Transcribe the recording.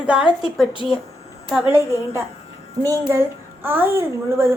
எதிர்காலத்தை பற்றிய கவலை வேண்டாம். நீங்கள் ஆயுள் முழுவதும்.